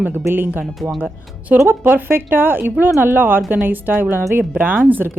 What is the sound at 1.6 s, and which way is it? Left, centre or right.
Speech, right.